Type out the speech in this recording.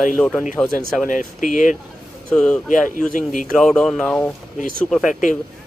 Very low, 20,758. So we are using the Groudon now, which is super effective.